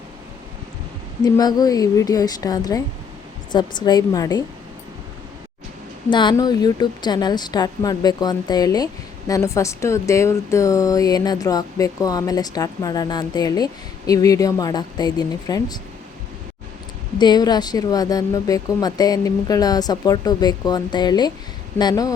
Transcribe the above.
ನಿಮಗೂ ಈ ವಿಡಿಯೋ ಇಷ್ಟ ಆದರೆ ಸಬ್ಸ್ಕ್ರೈಬ್ ಮಾಡಿ. ನಾನು YouTube channel start ಮಾಡಬೇಕು ಅಂತ ಹೇಳಿ ನಾನು ಫಸ್ಟು ದೇವ್ರದ್ದು ಏನಾದರೂ ಹಾಕಬೇಕು, ಆಮೇಲೆ ಸ್ಟಾರ್ಟ್ ಮಾಡೋಣ ಅಂತ ಹೇಳಿ ಈ ವಿಡಿಯೋ ಮಾಡಾಕ್ತಾಯಿದ್ದೀನಿ ಫ್ರೆಂಡ್ಸ್. ದೇವರ ಆಶೀರ್ವಾದನೂ ಬೇಕು ಮತ್ತು ನಿಮ್ಗಳ ಸಪೋರ್ಟು ಬೇಕು ಅಂತ ಹೇಳಿ ನಾನು.